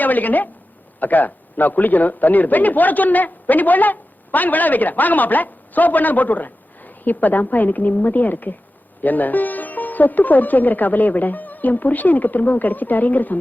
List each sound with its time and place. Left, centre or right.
0.0 s a man's voice: left